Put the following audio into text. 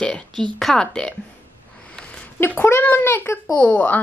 Die Karte。で、これもね、結構、